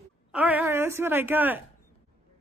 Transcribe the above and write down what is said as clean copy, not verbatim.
All right, let's see what I got.